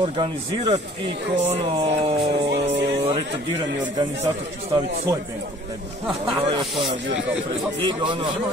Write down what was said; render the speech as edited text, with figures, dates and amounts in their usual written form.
Organizirat i ko ono retardirani organizator ću staviti svoj bend ko predmet. Ono, još ono je bio kao predmet, ono.